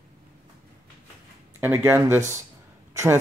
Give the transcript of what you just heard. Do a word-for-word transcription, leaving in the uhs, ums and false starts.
And again, this